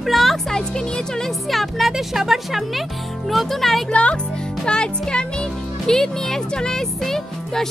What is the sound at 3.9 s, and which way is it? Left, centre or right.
A child's voice, centre.